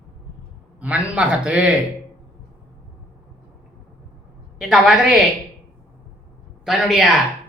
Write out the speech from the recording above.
மன்மகத்து. இந்த மாதிரி தன்னுடைய